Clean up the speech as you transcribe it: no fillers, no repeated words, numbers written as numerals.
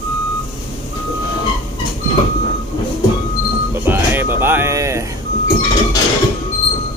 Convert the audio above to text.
Babae, babae.